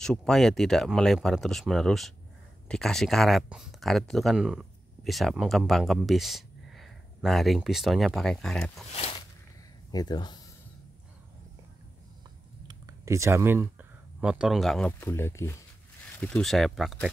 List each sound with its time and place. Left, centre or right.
0.0 s speech: centre
9.8 s speech: centre
12.6 s speech: centre